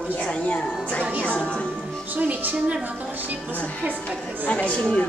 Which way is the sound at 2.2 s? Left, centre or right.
Right.